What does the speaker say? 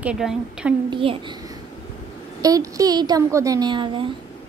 के ड्राइंग ठंडी है। 88 हमको देने वाले हैं।